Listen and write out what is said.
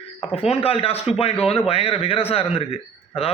அப்போ phone call task 2.0 வந்து பயங்கர விகரஸாக இருந்திருக்கு. அதாவது.